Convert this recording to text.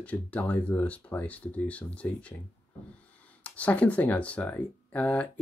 A diverse place to do some teaching. Second thing I'd say